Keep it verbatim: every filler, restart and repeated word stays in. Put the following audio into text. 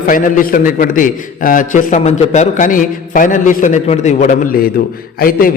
Final list అనేటువంటిది ఆ, చేస్తామని చెప్పారు. కానీ ఫైనల్ లిస్ట్ అనేటువంటిది ఇవ్వడం లేదు. అయితే.